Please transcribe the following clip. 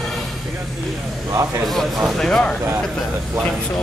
Well, I've had it up That's what they are. Look at that.